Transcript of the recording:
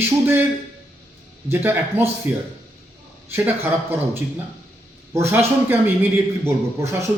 শিশুদের যেটা অ্যাটমসফিয়ার সেটা খারাপ করা উচিত না। প্রশাসনকে আমি ইমিডিয়েটলি বলবো, প্রশাসন।